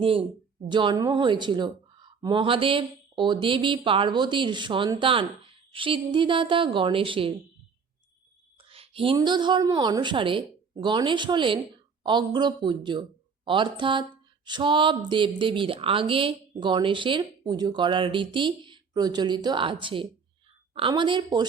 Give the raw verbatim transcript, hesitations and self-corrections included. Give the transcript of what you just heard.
দিনেই জন্ম হয়েছিল মহাদেব ও দেবী পার্বতীর সন্তান সিদ্ধিদাতা গণেশের। হিন্দু ধর্ম অনুসারে গণেশ হলেন অগ্রপূজ্য, অর্থাৎ সব দেবদেবীর আগে গণেশের পুজো করার রীতি প্রচলিত আছে আমাদের।